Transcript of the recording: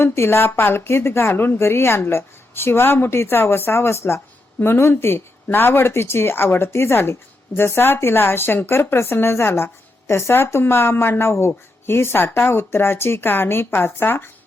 तिला पालखीत घालून घरी आणलं. शिवामुठीचा वसा वसला म्हणून ती नावडतीची आवडती झाली. जसा तिला शंकर प्रसन्न झाला तसा तुम्हा आम्हांना हो. ही साठा उत्तराची कहाणी पाचा.